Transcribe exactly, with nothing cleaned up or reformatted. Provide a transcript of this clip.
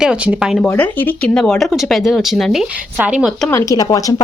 వచ్చింది పైన బార్డర్. ఇది కింద బార్డర్ కొంచెం పెద్దది వచ్చిందండి. శారీ మొత్తం మనకి ఇలా పోచంపల్లి.